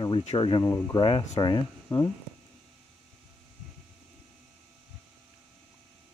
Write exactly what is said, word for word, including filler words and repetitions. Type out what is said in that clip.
Recharge on a little grass, are you? Huh?